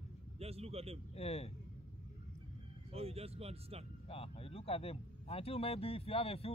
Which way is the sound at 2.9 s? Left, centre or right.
Right.